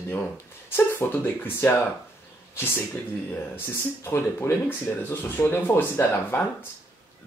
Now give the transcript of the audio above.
Cette photo de Christian Tshisekedi suscite trop de polémiques sur les réseaux sociaux. On les voit aussi dans la vente.